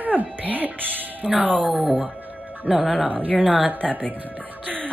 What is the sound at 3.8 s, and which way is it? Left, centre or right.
Speech, left.